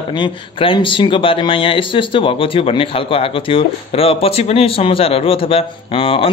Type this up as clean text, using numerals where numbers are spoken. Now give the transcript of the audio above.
पनि क्राइम सिनको बारेमा यहाँ यस्तो यस्तो भएको थियो भन्ने खालको आएको थियो र पछि पनि समाचारहरू अथवा।